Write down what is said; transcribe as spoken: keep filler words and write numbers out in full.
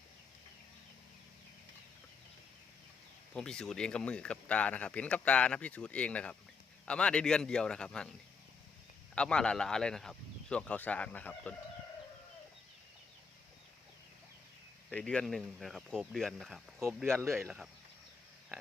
ผมพิสูจน์เองกับมือกับตานะครับ เห็นกับตานะพิสูจน์เองนะครับเอามาได้เดือนเดียวนะครับหั่งนี่ เอามาหลาๆเลยนะครับช่วงเขาสร้างนะครับต้น ได้เดือนหนึ่งนะครับครบเดือนนะครับครบเดือนเรื่อยแล้วครับ